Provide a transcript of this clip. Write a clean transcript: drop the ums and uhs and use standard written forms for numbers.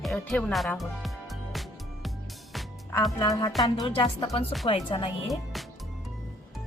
ठेवणार आहोत. आपला हा तांदूळ जास्त पण सुकवायचा नाहीये.